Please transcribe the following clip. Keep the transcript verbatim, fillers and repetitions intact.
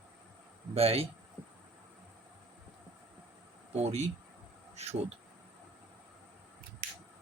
ব্যয় পরিশোধ।